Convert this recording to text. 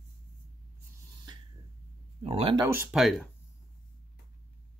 Orlando Cepeda.